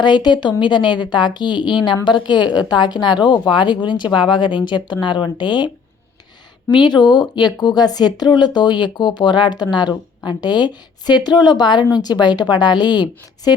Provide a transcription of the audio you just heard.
ఎవరైతే 9 అనేది తాకి ఈ నెంబర్కి తాకినారో వారి గురించి బాబాగారు ఏం చెప్తున్నారు అంటే, మీరు ఎక్కువగా శత్రువులతో ఎక్కువ పోరాడుతున్నారు. అంటే శత్రువుల బారి నుంచి బయటపడాలి.